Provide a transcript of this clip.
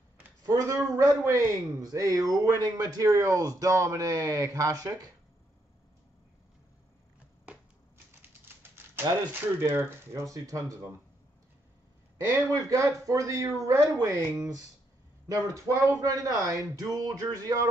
For the Red Wings, a winning materials, Dominik Hasek. That is true, Derek. You don't see tons of them. And we've got for the Red Wings, number 1299, dual jersey auto.